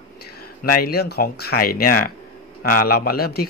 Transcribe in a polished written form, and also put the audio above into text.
ในเรื่องของไข่เนี่ย เรามาเริ่มที่